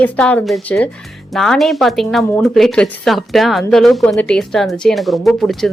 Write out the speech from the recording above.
டேஸ்ட்டாக இருந்துச்சு. நானே பார்த்தீங்கன்னா 3 பிளேட் வச்சு சாப்பிட்டேன். அந்த அளவுக்கு வந்து டேஸ்ட்டாக இருந்துச்சு. எனக்கு ரொம்ப பிடிச்சிருந்துச்சு.